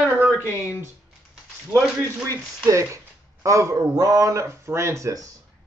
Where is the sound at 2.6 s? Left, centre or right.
Right.